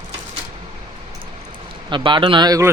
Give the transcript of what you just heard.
আর button এগুলো।